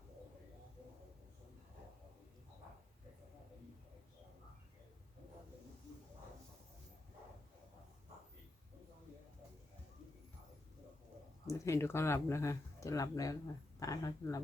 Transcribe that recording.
เดี๋ยวให้ดูเขาหลับแล้วค่ะ จะหลับแล้วนะคะตาเขาจะหลับ